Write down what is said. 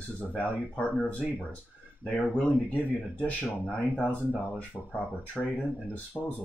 Is a valued partner of Zebra's. They are willing to give you an additional $9,000 for proper trade-in and disposal.